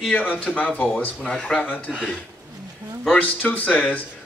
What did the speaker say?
Ear unto my voice when I cry unto thee. Verse 2 says,